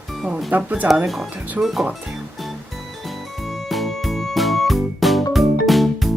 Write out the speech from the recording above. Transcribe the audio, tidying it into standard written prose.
나쁘지 않을 것 같아요. 좋을 것 같아요.